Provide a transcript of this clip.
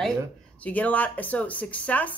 Right? Yeah. So you get a lot. So success.